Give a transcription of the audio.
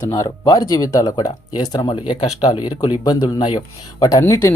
వారి జీవితాల్లో కూడా ఏ శ్రమలు, ఏ కష్టాలు, ఇరుకులు, ఇబ్బందులు ఉన్నాయో వాటన్నిటిని.